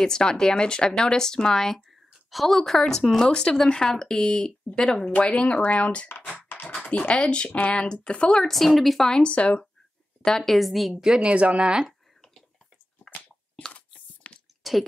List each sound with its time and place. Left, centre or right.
0.0 s speech: centre
5.1 s speech: left
8.4 s speech: centre
9.1 s speech: left
10.4 s speech: centre
10.9 s speech: centre
11.2 s speech: right
13.7 s a sound: left
14.6 s a sound: centre